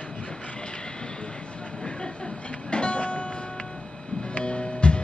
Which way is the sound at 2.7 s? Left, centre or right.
Left.